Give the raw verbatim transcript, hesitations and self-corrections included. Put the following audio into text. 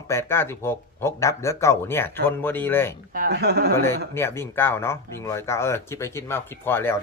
แปดเก้าสิบหกหกดับเหลือเก้าเนี่ย ชนพอดีเลย ค่ะ ก็เลยเนี่ยวิ่งเก้าเนาะวิ่งลอยเก้าเออคิดไปคิดมาคิดพอแล้ว